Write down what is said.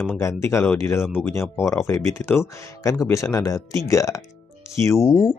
Mengganti kalau di dalam bukunya Power of Habit itu kan kebiasaan ada 3 Q,